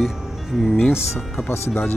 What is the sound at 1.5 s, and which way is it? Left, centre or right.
Speech, left.